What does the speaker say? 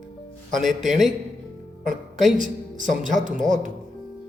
અને તેણે પણ કંઈ જ સમજાતું નહોતું.